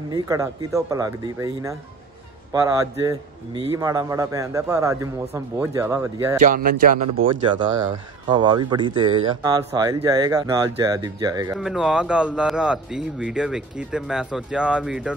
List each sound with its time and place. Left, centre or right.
0.1 s speech: centre
6.4 s music: right
8.3 s speech: centre
11.5 s a man's voice: centre